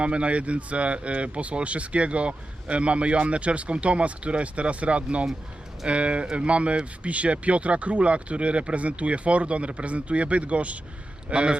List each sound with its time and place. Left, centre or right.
0.0 s speech: right